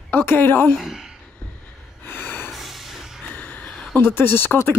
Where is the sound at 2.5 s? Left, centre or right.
Centre.